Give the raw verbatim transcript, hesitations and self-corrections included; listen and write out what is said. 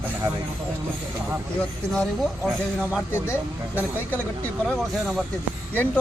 ನನ್ನ ಹಾರೈಕೆ ಅಷ್ಟೇ. ಇವತ್ತಿನವರೆಗೂ ಅವಳ ಸೇವೆ ನಾವು ಮಾಡ್ತಿದ್ದೆ. ನನ್ನ ಕೈಕಾಲು ಗಟ್ಟಿ ಪರವಾಗಿ ಅವಳ ಸೇವೆ ನಾವು ಮಾಡ್ತಿದ್ದೆ. ಎಂಟು.